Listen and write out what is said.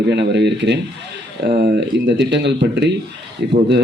என வரவேற்கிறேன். இந்த திட்டங்கள் பற்றி இப்போது.